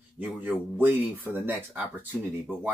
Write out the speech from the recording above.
You're waiting for the next opportunity, but while